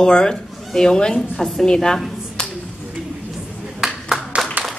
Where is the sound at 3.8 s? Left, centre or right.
Centre.